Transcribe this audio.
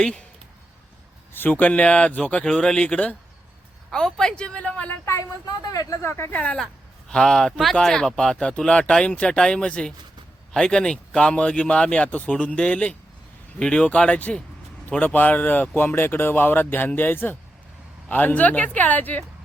शिवकन्या झोका खेळू राहिली इकडं. अहो, पंचमीला मला टाइमच नव्हता भेटला झोका खेळायला. हा, तू काय मागच्या. बापा, आता तुला टाईमच्या टाईमच आहे, हाय का नाही? काम गिम आम्ही आता सोडून द्यायले, व्हिडिओ काढायचे, थोडंफार कोंबड्याकडं वावरात ध्यान द्यायचं आणि झोकेच खेळायचे.